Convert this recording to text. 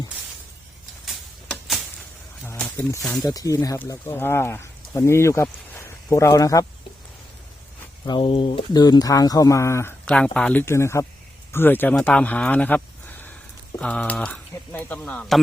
เป็นศาลเจ้าที่นะครับ แล้วก็วันนี้อยู่กับ พวกเรานะครับ เราเดินทางเข้ามากลางป่าลึกเลยนะครับ เพื่อจะมาตามหานะครับ เห็ดในตำนาน ตำ